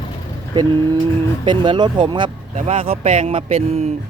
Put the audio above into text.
เป็นเหมือนรถผมครับ แต่ว่าเขาแปลงมาเป็น